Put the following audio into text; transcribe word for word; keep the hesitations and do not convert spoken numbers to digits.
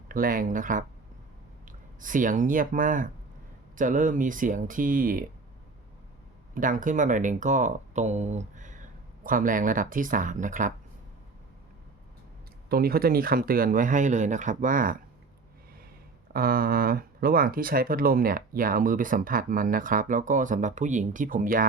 แรงนะครับ เสียงเงียบมาก จะเริ่มมีเสียงที่ดังขึ้นมาหน่อยหนึ่งก็ตรงความแรงระดับที่ สาม นะครับ ตรงนี้เขาจะมีคำเตือนไว้ให้เลยนะครับว่าระหว่างที่ใช้พัดลมเนี่ยอย่าเอามือไปสัมผัสมันนะครับ แล้วก็สำหรับผู้หญิงที่ผมยาว